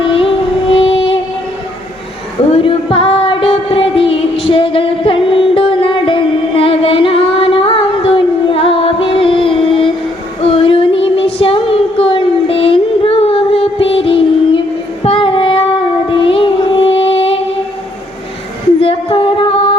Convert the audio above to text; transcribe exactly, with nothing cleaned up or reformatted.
ഒരുപാട് പ്രതീക്ഷകൾ കണ്ടു നടന്നവനാനാം ദുനിയാവിൽ ഒരു നിമിഷം കൊണ്ടെൻ റൂഹ് പിരിഞ്ഞു പറയാതെ. സഖറാ.